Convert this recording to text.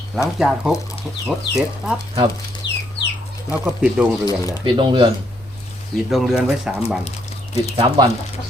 หลังจากหดเสร็จปั๊บ ครับ เราก็ปิดโรงเรือนเลย ปิดโรงเรือน ปิดโรงเรือนไว้3 วัน ปิด3 วัน